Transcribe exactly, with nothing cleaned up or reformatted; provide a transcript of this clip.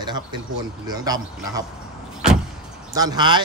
นะครับเป็นโทนเหลืองดำนะครับ ด้านท้าย